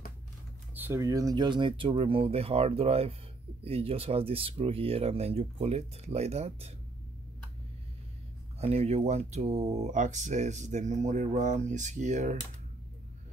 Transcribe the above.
So you just need to remove the hard drive. It just has this screw here, and then you pull it like that. And if you want to access the memory RAM, is here.